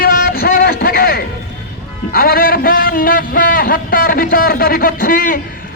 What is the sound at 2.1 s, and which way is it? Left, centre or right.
A man's voice, left.